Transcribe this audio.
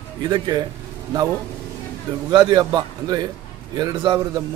ಇದಕ್ಕೆ ನಾವು ಉಗಾದಿ ಹಬ್ಬ ಅಂದರೆ 2000.